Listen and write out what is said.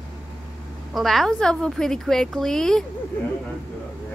Well, that was over pretty quickly. Yeah.